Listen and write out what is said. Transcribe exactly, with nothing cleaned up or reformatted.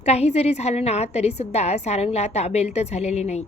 काही जरी झालं ना तरीसुद्धा सारंगला आता बेल तर झालेली नाही.